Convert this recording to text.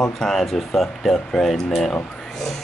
All kinds of fucked up right now.